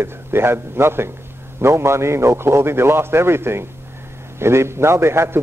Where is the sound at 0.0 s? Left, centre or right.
Right.